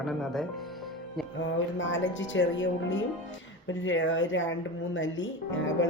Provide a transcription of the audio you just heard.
കാണുന്നത്. ഒരു 4-5 ചെറിയ ഉള്ളിയും ഒരു 2-3 അല്ലി.